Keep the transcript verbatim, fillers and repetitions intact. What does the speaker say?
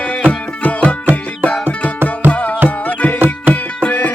প্রতিদান গো তোমার, এই কি প্রেম?